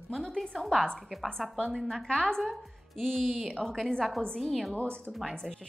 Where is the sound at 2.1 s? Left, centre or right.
Centre.